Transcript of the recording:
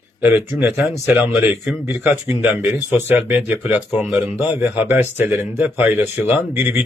Evet, cümleten selamünaleyküm. Birkaç günden beri sosyal medya platformlarında ve haber sitelerinde paylaşılan bir